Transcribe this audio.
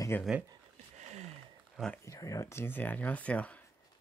けどね。まあ、いろいろ人生ありますよ。